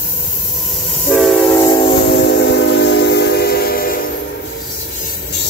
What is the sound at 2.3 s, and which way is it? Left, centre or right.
Train, left.